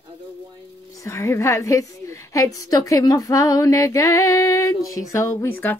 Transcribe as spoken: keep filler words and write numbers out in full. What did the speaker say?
Sorry about this. Head stuck in my phone again. She's always got